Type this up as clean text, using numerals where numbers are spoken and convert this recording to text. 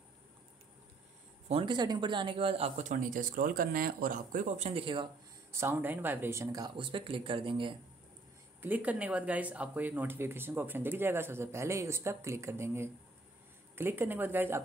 Phone की setting पर जाने के बाद आपको थोड़ा नीचे स्क्रॉल करना है और आपको एक ऑप्शन दिखेगा sound and vibration का, उस पर क्लिक कर देंगे। क्लिक करने के बाद गाइस आपको एक नोटिफिकेशन का ऑप्शन दिख जाएगा, सबसे पहले ही उस पर आप क्लिक कर देंगे। क्लिक करने के बाद गाइस आप